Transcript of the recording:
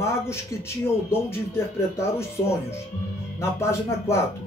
Magos que tinham o dom de interpretar os sonhos. Na página 4.